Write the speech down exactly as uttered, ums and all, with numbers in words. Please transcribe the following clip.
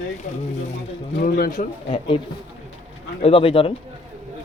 নূর mansion. হ্যাঁ, এই ওইভাবেই ধরেন।